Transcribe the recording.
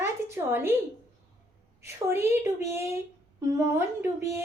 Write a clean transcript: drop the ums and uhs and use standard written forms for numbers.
চলে, শরীর ডুবিয়ে মন ডুবিয়ে।